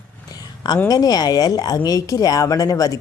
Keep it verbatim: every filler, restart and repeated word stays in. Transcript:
അങ്ങനെയായാൽ അങ്ങേക്ക് രാവണനെ വധി.